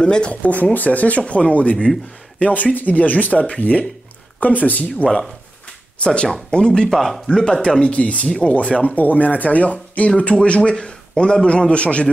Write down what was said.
Le mettre au fond, c'est assez surprenant au début. Et ensuite, il y a juste à appuyer, comme ceci, voilà. Ça tient. On n'oublie pas le pad thermique qui est ici, on referme, on remet à l'intérieur et le tour est joué. On a besoin de changer de